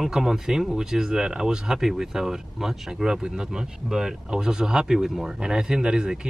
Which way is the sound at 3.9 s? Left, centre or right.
Right.